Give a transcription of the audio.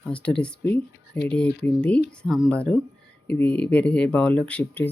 First recipe ready అయిపోయింది సాంబారు. ఇది వేరే బౌల్లోకి షిఫ్ట్.